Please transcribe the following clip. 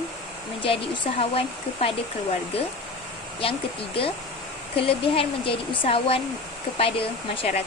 Menjadi usahawan kepada keluarga. Yang ketiga, kelebihan menjadi usahawan kepada masyarakat.